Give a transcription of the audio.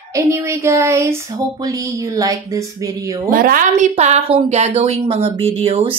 Anyway guys, hopefully you like this video. Marami pa akong gagawing mga videos.